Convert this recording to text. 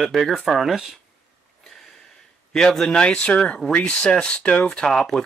Bit bigger furnace. You have the nicer recessed stovetop with